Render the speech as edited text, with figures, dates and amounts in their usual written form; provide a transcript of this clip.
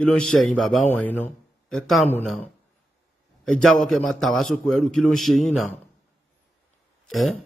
Kí ló ń ṣe ẹ̀yin bàbá wọ̀nyí ná? Ẹ káàmù náà, ẹ jáwọ́ kẹ́ máa tà wá sóko ẹrú. Kí ló ń ṣe yín náà? Ẹ.